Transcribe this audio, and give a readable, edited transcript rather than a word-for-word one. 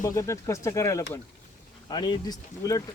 बघत नाहीत कष्ट करायला पण आणि उलट.